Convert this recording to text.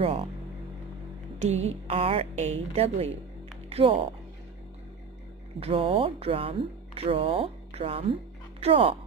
Draw. D-R-A-W. Draw. Draw, drum, draw, drum, draw.